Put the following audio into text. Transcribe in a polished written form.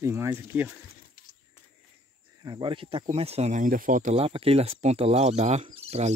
Tem mais aqui, ó. Agora que tá começando, ainda falta lá para aquelas pontas lá, ó, dá pra